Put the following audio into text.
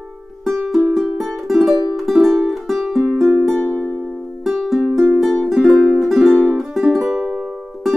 (no speech)